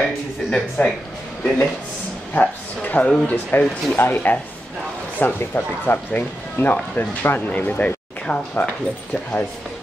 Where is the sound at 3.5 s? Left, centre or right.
Left.